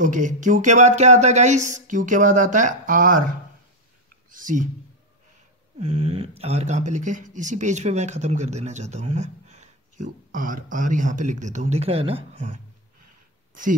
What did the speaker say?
Okay, Q के बाद क्या आता है गाइस? क्यू के बाद आता है R C. Are कहाँ पे लिखे? इसी पेज पे मैं ख़त्म कर देना चाहता हूँ ना। Q R, R यहाँ पे लिख देता हूँ, दिख रहा है ना? हाँ, सी।